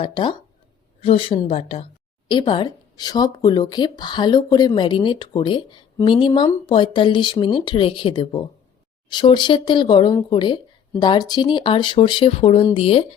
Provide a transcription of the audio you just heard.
বাটা, রসুন বাটা। এবার সবগুলোকে ভালো করে ম্যারিনেট করে মিনিমাম 45 মিনিট রেখে দেব। সর্ষের তেল গরম করে দারচিনি আর সর্ষে ফোড়ন দিয়ে।